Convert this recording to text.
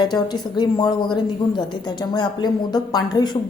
त्याच्यावरची सगळी मळ वगैरे निघून जाते, त्याच्यामुळे आपले मोदक पांढरे शुभ्र.